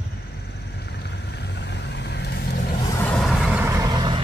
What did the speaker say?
(no speech)